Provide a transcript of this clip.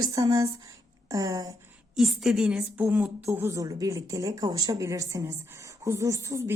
İstediğiniz bu mutlu, huzurlu birlikteliğe kavuşabilirsiniz. Huzursuz bir